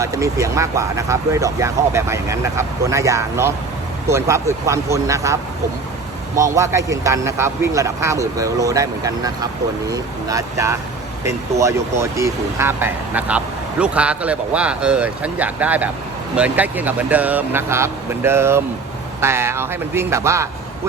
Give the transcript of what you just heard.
จะมีเสียงมากกว่านะครับ ด้วยดอกยางเขาออกแบบมาอย่างนั้นนะครับ ตัวหน้ายางเนาะส่วนความอึดความทนนะครับ ผม มองว่าใกล้เคียงกันนะครับ วิ่งระดับ 50,000กิโลได้เหมือนกันนะครับ ตัวนี้นะจ๊ะเป็นตัวโยโก G058 นะครับ ลูกค้าก็เลยบอกว่าเออฉันอยากได้แบบเหมือนใกล้เคียงกับเหมือนเดิมนะครับ เหมือนเดิม แต่เอาให้มันวิ่งแบบว่า